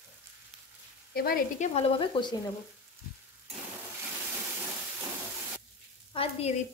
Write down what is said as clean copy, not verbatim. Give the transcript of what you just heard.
এবার এটিকে ভালোভাবে কষিয়ে নেব। আর দিয়ে দিচ্ছি।